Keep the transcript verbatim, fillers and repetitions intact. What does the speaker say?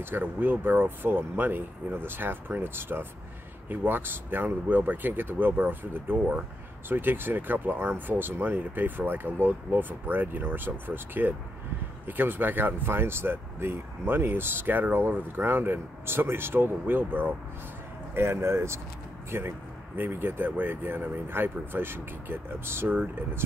He's got a wheelbarrow full of money, you know, this half-printed stuff. He walks down to the wheelbarrow, can't get the wheelbarrow through the door, so he takes in a couple of armfuls of money to pay for like a lo- loaf of bread, you know, or something for his kid. He comes back out and finds that the money is scattered all over the ground and somebody stole the wheelbarrow. And uh, it's gonna maybe get that way again. I mean, hyperinflation could get absurd, and it's